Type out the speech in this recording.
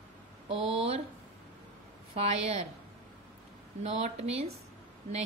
और, fire, not means नहीं।